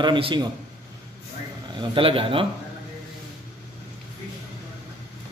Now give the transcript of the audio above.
Maraming singot. Ano talaga, no?